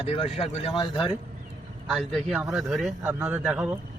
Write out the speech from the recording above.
আদিবাসীরা গুলে মাছ ধরে, আজ দেখি আমরা ধরে আপনাদের দেখাবো।